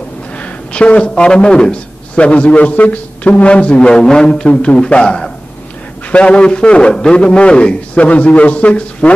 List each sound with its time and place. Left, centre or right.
0.4 s a man's voice: left